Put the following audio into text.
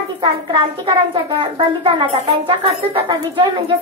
आणि क्रांतिकारांच्या बलिदानाचा, त्यांच्या कर्तृत्वाचा विजय म्हणजे.